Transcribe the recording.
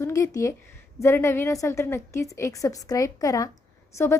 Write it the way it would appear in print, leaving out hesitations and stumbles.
घेते. जर नवीन असाल तर नक्कीच एक सबस्क्राईब करा. सोबत.